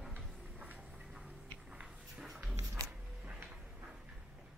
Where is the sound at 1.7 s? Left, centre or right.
Centre.